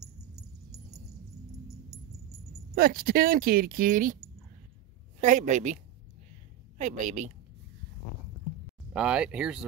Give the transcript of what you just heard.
What you doing, kitty kitty? Hey, baby. Hey, baby. All right, here's the